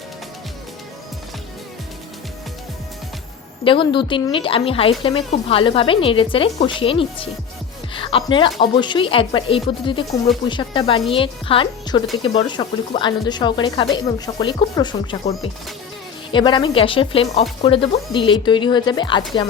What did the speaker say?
দেখুন, 2-3 মিনিট আমি হাই ফ্লেমে খুব ভালোভাবে নেড়ে চেড়ে কষিয়ে নিচ্ছি। আপনারা অবশ্যই একবার এই পদ্ধতিতে কুমড়ো পুঁই শাকটা বানিয়ে খান, ছোটো থেকে বড় সকলে খুব আনন্দ সহকারে খাবে এবং সকলেই খুব প্রশংসা করবে। এবার আমি গ্যাসের ফ্লেম অফ করে দেবো, দিলেই তৈরি হয়ে যাবে আজকে।